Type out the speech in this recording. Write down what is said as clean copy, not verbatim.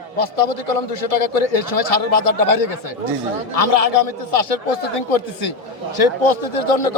বস্তাপতি কলম 200 টাকা করে এই সময় সারের বাজারটা বাইরে গেছে। আমরা আগামীতে চাষের প্রস্তুতি করতেছি, সেই প্রস্তুতির জন্য।